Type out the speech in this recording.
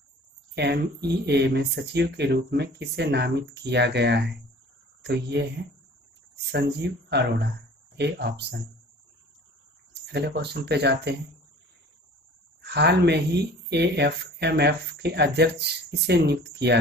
MEA में सचिव के रूप में किसे नामित किया गया है? तो ये है संजीव अरोड़ा, ए ऑप्शन। अगले क्वेश्चन पे जाते हैं। हाल में ही AFMF के अध्यक्ष किसे नियुक्त किया?